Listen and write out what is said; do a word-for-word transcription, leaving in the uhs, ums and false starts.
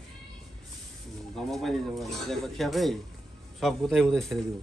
ধমক বানিয়ে যাবো একবার খেয়ে সব কোথায় কোথায় ছেড়ে দেবো।